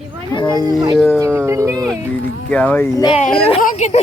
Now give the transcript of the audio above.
അയ്യോ, ചിരിക്കാൻ വയ്യ. നേരെ.